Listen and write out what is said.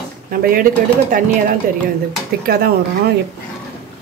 நம்ம எடுக்க எடுக்க தண்ணியாக தான் தெரியும், இது திக்காக தான் வரும்.